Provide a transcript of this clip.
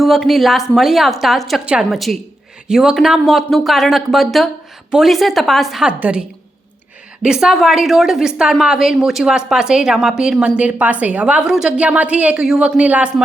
યુવકની લાશ મળી આવતા ચકચાર મચી. યુવકના મોતનું કારણ અકબદ્ધ, પોલીસે તપાસ હાથ ધરી. ડીસાવાડી રોડ વિસ્તારમાં આવેલ મોચીવાસ પાસે રામાપીર મંદિર પાસે અવાવરૂ જગ્યામાંથી એક યુવકની લાશ.